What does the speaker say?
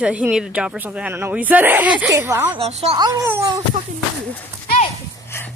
He needed a job or something. I don't know what he said. Okay, well, I don't know. So I don't know what fucking do. Hey!